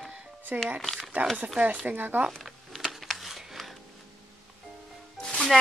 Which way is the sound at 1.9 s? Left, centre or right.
Right.